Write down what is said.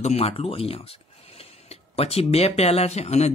તો માટલું અહીંયા આવશે. પછી બે પ્યાલા છે અને